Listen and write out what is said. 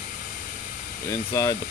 But inside the